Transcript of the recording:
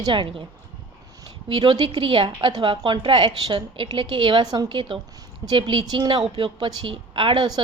જાણીએ. વિરોધી ક્રિયા અથવા કોન્ટ્રા એક્શન એટલે કે એવા સંકેતો જે બ્લીચિંગના ઉપયોગ પછી આડઅસર.